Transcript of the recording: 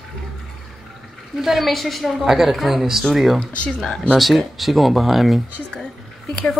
You better make sure she don't go. I gotta clean this studio. She's not. No, she going behind me. She's good. Be careful.